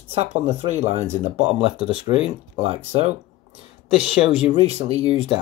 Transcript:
Tap on the three lines in the bottom left of the screen, like so. This shows you recently used